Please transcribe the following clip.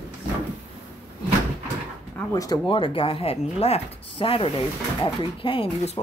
I wish the water guy hadn't left Saturday after he came. He was supposed